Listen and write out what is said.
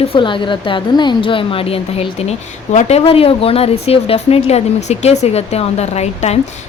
Beautiful ಆಗಿರುತ್ತೆ, ಅದನ್ನು enjoy ಮಾಡಿ ಅಂತ ಹೇಳ್ತೀನಿ. Whatever you gonna receive, definitely ಅದು ನಿಮಗೆ ಸಿಕ್ಕೇ ಸಿಗುತ್ತೆ on the right time.